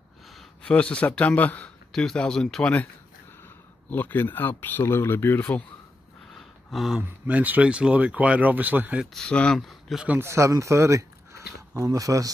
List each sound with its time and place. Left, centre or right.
0.6 s speech: centre
1.9 s speech: centre
3.9 s speech: left
6.3 s a sound: centre
7.0 s speech: centre
9.1 s speech: centre
9.6 s speech: centre
10.2 s speech: right